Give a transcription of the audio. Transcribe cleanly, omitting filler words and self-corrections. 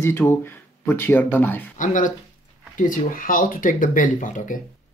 Easy to put here the knife. I'm gonna teach you how to take the belly part, okay?